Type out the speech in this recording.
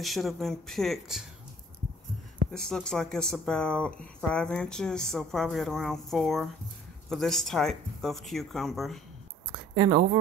It should have been picked. This looks like it's about 5 inches, so probably at around 4 for this type of cucumber. And over.